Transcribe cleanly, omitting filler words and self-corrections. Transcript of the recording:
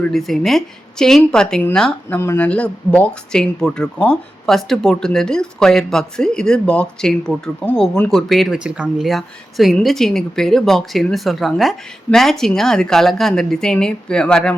ஒரு design. Chain பார்த்தீங்கன்னா நம்ம நல்ல பாக்ஸ் செயின் போட்டிருக்கோம். ஃபஸ்ட்டு போட்டிருந்தது ஸ்கொயர் பாக்ஸு, இது பாக்ஸ் செயின் போட்டிருக்கோம். ஒவ்வொன்றுக்கு ஒரு பேர் வச்சுருக்காங்க இல்லையா? ஸோ இந்த செயினுக்கு பேர் பாக்ஸ் செயின்னு சொல்கிறாங்க. மேட்சிங்காக அதுக்கு அழகாக அந்த டிசைனே வர.